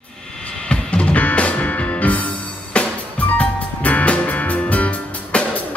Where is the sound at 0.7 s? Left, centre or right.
Left.